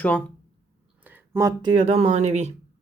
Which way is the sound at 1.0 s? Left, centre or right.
Centre.